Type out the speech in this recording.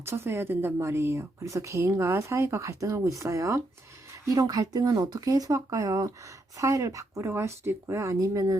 맞춰서 해야 된단 말이에요. 그래서 개인과 사회가 갈등하고 있어요. 이런 갈등은 어떻게 해소할까요? 사회를 바꾸려고 할 수도 있고요. 아니면은